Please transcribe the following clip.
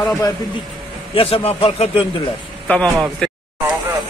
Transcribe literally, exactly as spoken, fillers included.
Arabaya bindik. Yasaman Park'a döndüler. Tamam abi.